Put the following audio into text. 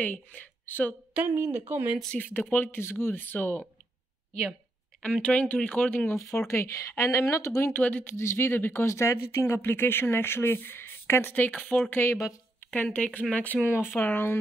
So tell me in the comments if the quality is good. So yeah, I'm trying to recording on 4K, and I'm not going to edit this video because the editing application actually can't take 4K, but can take maximum of around